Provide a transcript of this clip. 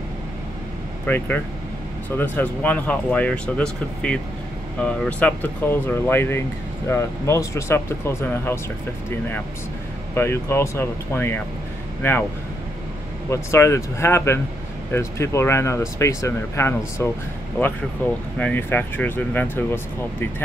Breaker. So this has one hot wire, so this could feed receptacles or lighting. Most receptacles in a house are 15 amps, but you could also have a 20 amp. Now, what started to happen is people ran out of space in their panels, so electrical manufacturers invented what's called the